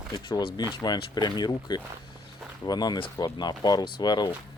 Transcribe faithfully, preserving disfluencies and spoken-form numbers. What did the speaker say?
Якщо у вас більш-менш прямі руки, вона не складна. Пару сверл.